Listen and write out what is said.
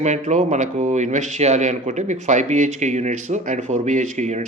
సెగ్మెంట్లో మనకు ఇన్వెస్ట్ చేయాలి అనుకుంటే మీకు 5 BHK units and 4 BHK units.